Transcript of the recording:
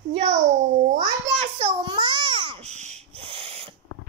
Yo, that's so much.